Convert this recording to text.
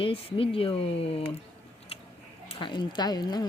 This video, kain tayo ng